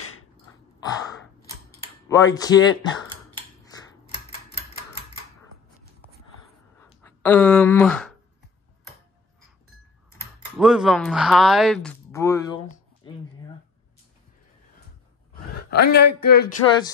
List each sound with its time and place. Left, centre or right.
2.0 s speech: centre
6.9 s speech: centre
10.6 s speech: centre
15.7 s speech: left